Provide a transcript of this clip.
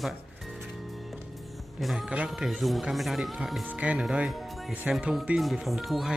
Vậy. Đây này, các bác có thể dùng camera điện thoại để scan ở đây để xem thông tin về phòng thu hay.